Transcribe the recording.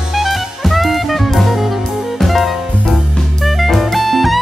(no speech)